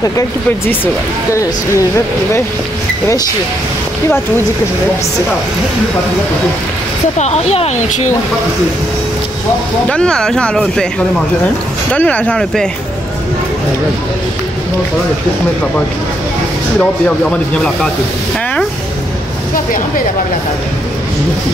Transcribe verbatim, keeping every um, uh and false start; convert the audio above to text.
Quelqu'un qui peut dire cela, que je, je vais, je vais, je vais chier. Il va toujours dire que je vais pisser. C'est pas, il y a la nourriture. Donne-nous l'argent alors, le père. Vous allez manger, hein? Donne-nous l'argent, le père. Non, voilà les pièces mettre là-bas. Il va payer avant de venir avec la carte. Hein? Tu vas payer, on paye d'abord avec la carte.